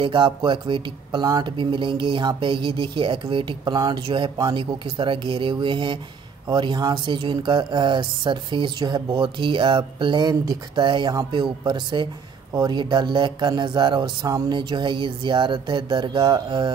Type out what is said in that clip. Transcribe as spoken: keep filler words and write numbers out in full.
आपको aquatic plant भी मिलेंगे यहाँ पे। ये देखिए एक्वेटिक प्लांट जो है पानी को किस तरह घेरे हुए हैं और यहाँ से जो इनका सरफेस जो है बहुत ही प्लेन दिखता है यहाँ पे ऊपर से। और ये डल लेक का नज़ारा और सामने जो है ये ज़ियारत है दरगाह।